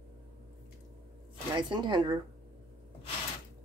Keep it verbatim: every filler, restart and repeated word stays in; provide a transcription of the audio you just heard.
It's nice and tender.